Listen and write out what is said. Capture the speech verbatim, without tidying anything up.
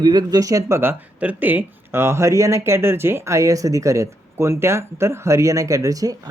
विवेक जोशी आहेत बघा, तर ते हरियाणा कॅडरचे I A S अधिकारी आहेत. कोणत्या? तर हरियाणा कॅडरचे.